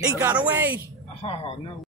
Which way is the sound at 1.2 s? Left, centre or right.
Left.